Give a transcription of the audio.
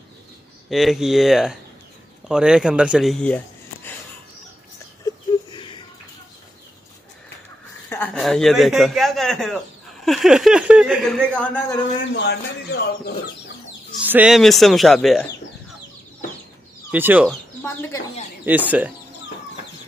एक ये है और एक अंदर चली गई है। ये देखो क्या कर रहे हो, ये गंदे काम ना करो, मैंने मारना नहीं तो आपको। सेम इससे मुशाबे है, पीछे हो बंद करनी आ रही इससे।